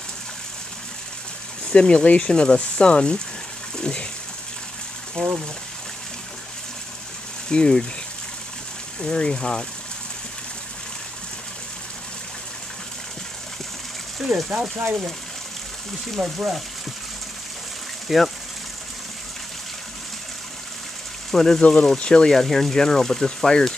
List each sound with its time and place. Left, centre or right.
1.7 s speech: centre
3.7 s a sound: centre
5.2 s speech: centre
7.4 s speech: centre
9.0 s speech: centre
16.2 s speech: centre
18.0 s speech: centre
21.3 s speech: centre
21.5 s speech: left